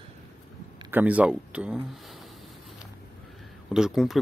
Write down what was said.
Camisa 8. Vou compro.